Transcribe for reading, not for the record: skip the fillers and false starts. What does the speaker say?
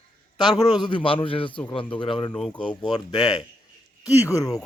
তারপরেও যদি মানুষ এসে চক্রান্ত করে আমরা নৌকা উপহার দেয়, কি করবো?